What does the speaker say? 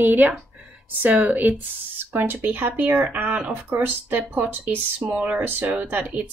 Media, so it's going to be happier, and of course the pot is smaller so that it's